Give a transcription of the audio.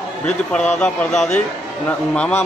वृद्ध परदादा परदादी, मामा।